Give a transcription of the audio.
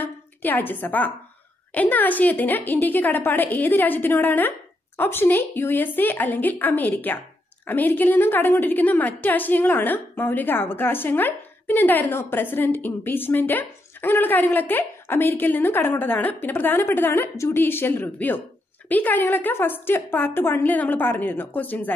രാജ്യസഭ എന്ന ആശയത്തിന് ഇന്ത്യക്ക് കടപ്പാട് ഏത് രാജ്യത്തിനോടാണ്? Option A USA അല്ലെങ്കിൽ അമേരിക്ക. അമേരിക്കയിൽ നിന്നും കടം കൊണ്ടിരിക്കുന്ന മറ്റ് ആശയങ്ങളാണ് മൗലിക അവകാശങ്ങൾ, പിന്നെന്തായിരുന്നു പ്രസിഡന്റ് ഇംപീച്ച്മെന്റ്, അങ്ങനെയുള്ള കാര്യങ്ങളൊക്കെ അമേരിക്കയിൽ നിന്നും കടം കൊണ്ടതാണ്. പിന്നെ പ്രധാനപ്പെട്ടതാണ് ജുഡീഷ്യൽ റിവ്യൂ. അപ്പൊ ഈ കാര്യങ്ങളൊക്കെ ഫസ്റ്റ് പാർട്ട് 1-ൽ നമ്മൾ പറഞ്ഞിരുന്നു ക്വസ്റ്റ്യൻസ്.